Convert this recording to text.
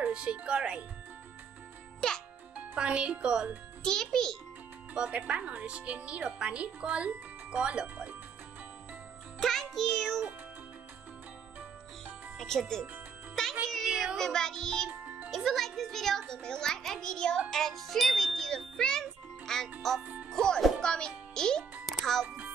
রসই কড়াই। Tap. পানির call. TAP. পকের পা নরসকে নীর পানির call call call. Thank you. একসাথে। Thank you everybody. If you like this video, don't forget to like my video and share with your friends, and of course comment it how.